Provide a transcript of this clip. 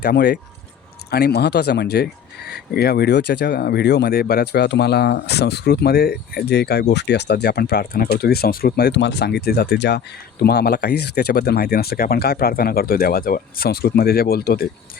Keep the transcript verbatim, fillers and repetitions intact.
त्यामुळे आणि महत्त्वाचं म्हणजे या व्हिडिओच्या ज्या व्हिडिओमध्ये बऱ्याच वेळा तुम्हाला संस्कृतमध्ये जे काय गोष्टी असतात, जे आपण प्रार्थना करतो, ती संस्कृतमध्ये तुम्हाला सांगितली जाते, ज्या तुम्हाला आम्हाला काहीच त्याच्याबद्दल माहिती नसतं की आपण काय प्रार्थना करतो देवाजवळ, संस्कृतमध्ये जे बोलतो ते.